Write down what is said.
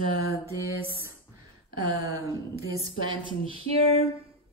This plant in here.